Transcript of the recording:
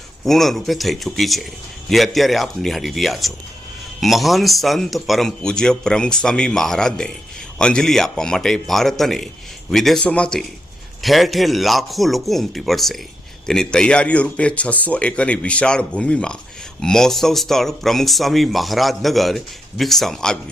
પૂર્ણ રૂપે થઈ ચૂકી છે, જે અત્યારે આપ નિહાળી રહ્યા છો. મહાન સંત પરમ પૂજ્ય પ્રમુખ સ્વામી મહારાજને અંજલિ આપવા માટે ભારત અને વિદેશોમાંથી ઠેર ઠેર લાખો લોકો ઉમટી પડશે. તેની તૈયારીઓ રૂપે 600 એકરની વિશાળ ભૂમિમાં મહોત્સવ સ્થળ પ્રમુખ સ્વામી મહારાજ નગર વિકસાવવામાં આવ્યું.